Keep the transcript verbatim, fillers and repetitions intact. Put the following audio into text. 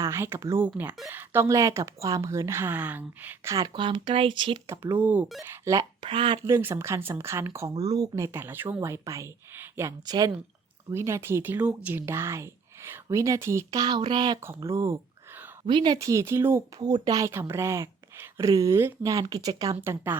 ให้กับลูกเนี่ยต้องแลกกับความเหินห่าง ขาดความใกล้ชิดกับลูก และพลาดเรื่องสำคัญสำคัญของลูกในแต่ละช่วงวัยไป อย่างเช่น วินาทีที่ลูกยืนได้ วินาทีก้าวแรกของลูก วินาทีที่ลูกพูดได้คำแรก หรืองานกิจกรรมต่างๆ